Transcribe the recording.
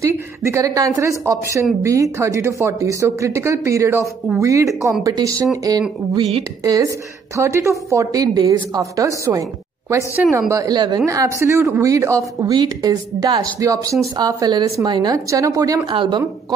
The correct answer is option B, 30 to 40. So critical period of weed competition in wheat is 30 to 40 days after sowing. Question number 11. Absolute weed of wheat is dash. The options are Phalaris minor, Chenopodium album,